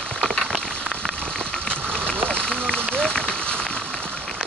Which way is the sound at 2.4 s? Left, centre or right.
Left.